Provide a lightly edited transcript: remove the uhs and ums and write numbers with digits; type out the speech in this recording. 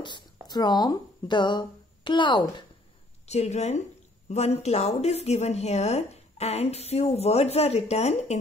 From the cloud. Children, one cloud is given here and few words are written in.